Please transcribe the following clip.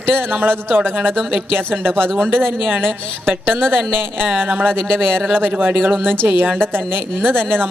നമ്മളത് തുടങ്ങണതും വ്യത്യാസമുണ്ട്. അപ്പോൾ അതുകൊണ്ട് തന്നെയാണ് പെട്ടെന്ന് തന്നെ നമ്മളതിന്റെ വേറെയുള്ള പരിപാടികളൊന്നും ചെയ്യാണ്ട് തന്നെ ഇന്ന് തന്നെ.